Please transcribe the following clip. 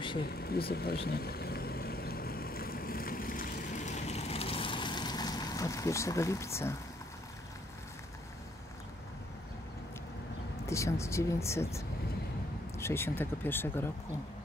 Się Józef Woźniak. Od 1 lipca 1961 roku.